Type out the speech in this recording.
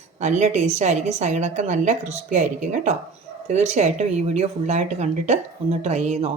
നല്ല ടേസ്റ്റായിരിക്കും. സൈഡൊക്കെ നല്ല ക്രിസ്പി ആയിരിക്കും കേട്ടോ. തീർച്ചയായിട്ടും ഈ വീഡിയോ ഫുള്ളായിട്ട് കണ്ടിട്ട് ഒന്ന് ട്രൈ ചെയ്ത് നോക്കാം.